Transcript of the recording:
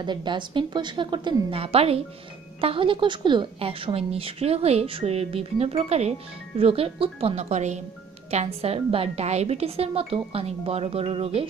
তাদের ডাস্টবিন পরিষ্কার করতে না পারে, তাহলে কোষগুলো একসময় নিষ্ক্রিয় হয়ে শরীরের বিভিন্ন প্রকারের রোগের উৎপন্ন করে। ক্যান্সার বা ডায়াবেটিসের মতো অনেক বড় বড় রোগের।